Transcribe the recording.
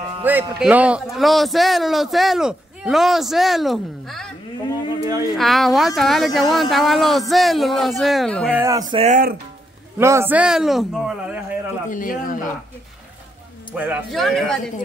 Los celos, los celos, los celos. Aguanta, dale que aguanta, va los celos, los celos. Puede ser. Los celos. No la deja ir a la tienda. Puede ser.